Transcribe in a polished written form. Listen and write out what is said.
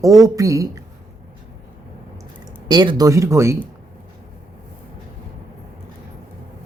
OP এর দৈর্ঘ্যই।